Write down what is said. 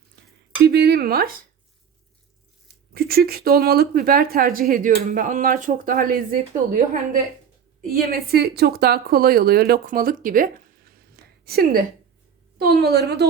Biberim var. Küçük dolmalık biber tercih ediyorum ben. Onlar çok daha lezzetli oluyor. Hem de yemesi çok daha kolay oluyor. Lokmalık gibi. Şimdi dolmalarımı